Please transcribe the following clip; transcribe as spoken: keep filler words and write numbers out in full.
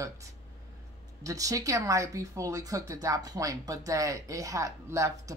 The chicken might be fully cooked at that point, but that it had left the